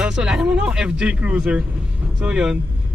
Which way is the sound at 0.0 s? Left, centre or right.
Centre.